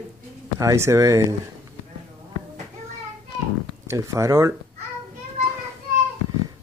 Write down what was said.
Ahí se ve el farol.